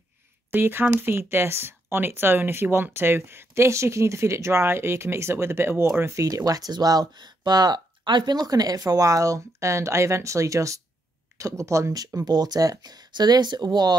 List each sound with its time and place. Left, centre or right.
0.5 s speech: right
6.2 s speech: right
8.5 s speech: right